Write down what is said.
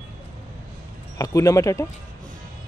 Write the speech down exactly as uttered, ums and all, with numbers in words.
Hakuna Matata.